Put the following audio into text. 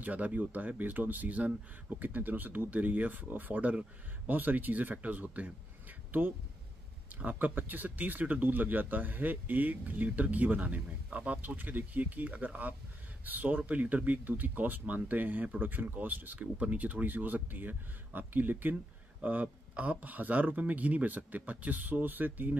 ज़्यादा भी होता है, based on season, वो कितने दिनों से दूध दे रही है, फॉडर, बहुत सारी चीज़ें, फैक्टर्स होते हैं। तो आपका 25 से 30 लीटर दूध लग जाता है 1 लीटर घी बनाने में। अब आप सोच के देखिए कि अगर आप 100 रुपये लीटर भी एक दूध की कॉस्ट मानते हैं, प्रोडक्शन कॉस्ट इसके ऊपर नीचे थोड़ी सी हो सकती है आपकी, लेकिन आप 1000 रुपये में घी नहीं बेच सकते। 2500 से तीन।